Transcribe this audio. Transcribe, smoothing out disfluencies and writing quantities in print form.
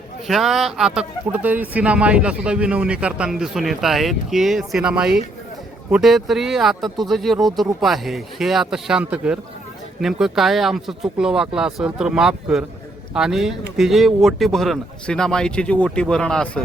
ह्या आता कुठेतरी सिनामाईला सुद्धा विनवणी करताना दिसून येत आहेत की सिनामाई, कुठेतरी आता तुझं जे रौद्र रूप आहे हे आता शांत कर. नेमकं काय आमचं चुकलं वाकलं असेल तर माफ कर. आणि तिची ओटी भरण, सिनामाईची जी ओटी भरण असेल.